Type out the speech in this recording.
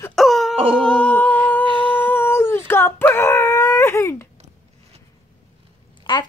Oh, he's got burned! I have